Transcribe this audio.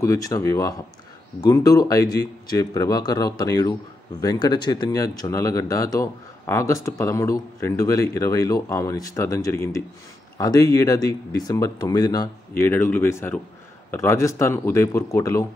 కుదిర్చిన వివాహం. Guntur IG J Prabhakar Rao తనయుడు Venkata Chaitanya జొన్నలగడ్డతో August 13, 2020లో ఆమె నిశ్చితార్థం జరిగింది. అదే ఏడాది డిసెంబర్ 9న 7 అడుగులు వేశారు. రాజస్థాన్ ఉదయ్పూర్ కోటలో.